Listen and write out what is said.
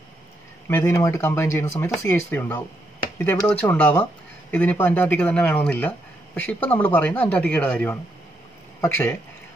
മെഥൈനുമായിട്ട് combine ചെയ്യുന്ന സമയത്ത് CH3 ഉണ്ടാവും. ഇതെവിടെ വെച്ചും ഉണ്ടാവാം. ഇതിനിപ്പോൾ അന്റാർട്ടിക്ക തന്നെ വേണമെന്നില്ല. പക്ഷേ ഇപ്പം നമ്മൾ പറയുന്നത് അന്റാർട്ടിക്കയുടെ കാര്യമാണ്. പക്ഷേ